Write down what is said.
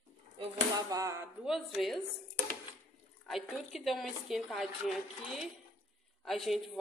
Eu vou lavar duas vezes. Aí tudo que deu uma esquentadinha aqui, a gente